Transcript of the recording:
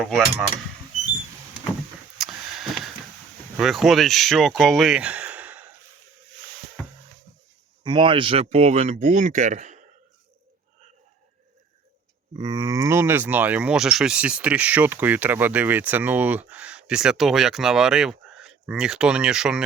Проблема. Виходить, що коли майже повен бункер, ну, не знаю, може, щось із тріщоткою треба дивитися. Ну, після того, як наварив, ніхто нічого не.